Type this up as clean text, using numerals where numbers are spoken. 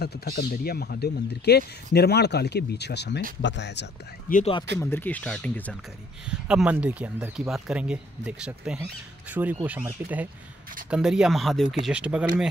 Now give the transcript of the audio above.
तथा कंदरिया महादेव मंदिर के निर्माण काल के बीच का समय बताया जाता है। ये तो आपके मंदिर की स्टार्टिंग की जानकारी। अब मंदिर के अंदर की बात करेंगे। देख सकते हैं सूर्य को समर्पित है, कंदरिया महादेव के जस्ट बगल में।